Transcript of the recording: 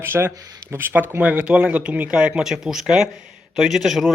Bo w przypadku mojego aktualnego tłumika, jak macie puszkę, to idzie też rura.